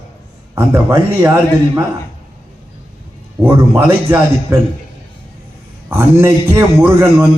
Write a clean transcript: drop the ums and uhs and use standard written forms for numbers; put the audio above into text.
அந்த வள்ளி யார் தெரியுமா? ஒரு மலை ஜாதி பெண். அன்னைக்கே முருகன்.